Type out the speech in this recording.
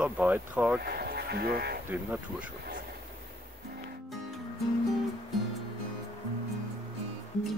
Beitrag für den Naturschutz.